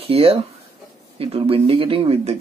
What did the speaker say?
Here it will be indicating with the